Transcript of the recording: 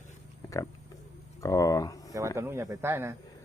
นะครับ ก็ แต่ว่าตอนนู้นอย่าไปใต้นะ